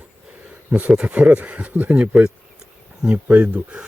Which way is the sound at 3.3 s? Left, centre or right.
Right.